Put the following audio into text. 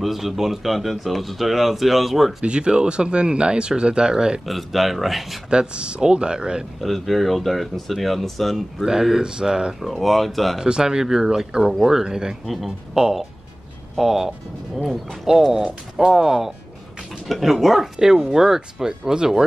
This is just bonus content, so let's just check it out and see how this works. Did you fill it with something nice, or is that Diet Rite? That is Diet Rite. That's old Diet Rite. That is very old Diet Rite. It's been sitting out in the sun for a long time. So it's not even going to be a reward or anything. Mm-mm. Oh. Oh. Oh. Oh. It worked. It works, but was it worth